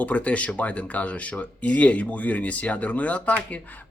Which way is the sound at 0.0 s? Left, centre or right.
Left.